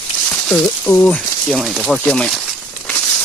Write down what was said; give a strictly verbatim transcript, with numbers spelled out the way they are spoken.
เออโอ้ยเคลียร์ใหม่ก็พอเคลียร์ใหม่